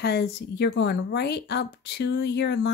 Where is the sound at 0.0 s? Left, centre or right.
Left.